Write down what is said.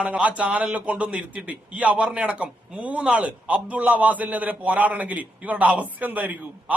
ആ ചാനലിൽ കൊണ്ടുവന്ന് ഇരുത്തിയിട്ട് ഈ അപർണയടക്കം മൂന്നാള് അബ്ദുള്ള വാസിലിനെതിരെ പോരാടണമെങ്കിൽ ഇവരുടെ അവസ്ഥ എന്തായിരിക്കും?